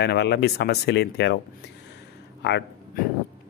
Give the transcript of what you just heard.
దానివల్ల మీ సమస్యలు ఏం తీరవు.